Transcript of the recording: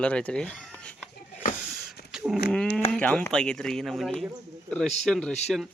Colour ಐತ್ರಿ, ಕೆಂಪ್ ಆಗೈತ್ರಿ ಈ ನಮೂನಿ. Russian Russian.